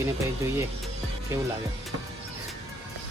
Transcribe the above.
પછી જોઈએ કેવું લાગે.